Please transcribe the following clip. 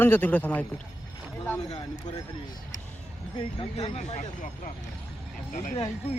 जातो इकडे, थांबा एक मिनिट.